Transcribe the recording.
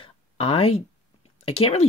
I can't really